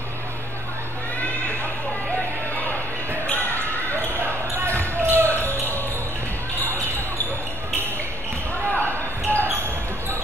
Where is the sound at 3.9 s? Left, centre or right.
Right.